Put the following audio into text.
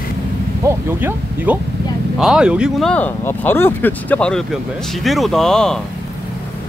어, 여기야? 이거? 아, 여기구나. 아, 바로 옆이야. 진짜 바로 옆이었네. 지대로다.